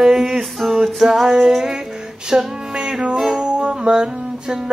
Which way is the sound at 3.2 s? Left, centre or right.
Centre.